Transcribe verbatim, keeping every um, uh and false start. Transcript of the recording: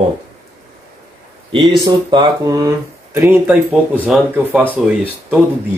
Isso tá com trinta e poucos anos que eu faço isso todo dia.